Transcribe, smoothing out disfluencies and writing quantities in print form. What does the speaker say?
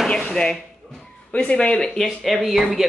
Yesterday. We say, babe, yes, every year we get